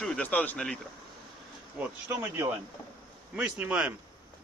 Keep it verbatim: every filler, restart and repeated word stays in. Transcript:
Достаточно литра. Вот, что мы делаем? Мы снимаем.